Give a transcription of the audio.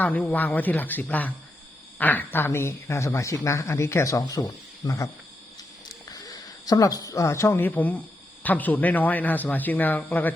9 นี้วางไว้ที่หลัก10ล่าง ตามนี้นะสมาชิกนะ อันนี้แค่2สูตรนะครับ สำหรับช่องนี้ผมทำสูตรน้อยๆนะสมาชิกนะแล้วก็